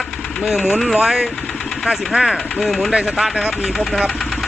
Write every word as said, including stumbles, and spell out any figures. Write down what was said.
มือหมุนร้อยห้าสิบห้ามือหมุนไดสตาร์ทนะครับ มีครบนะครับ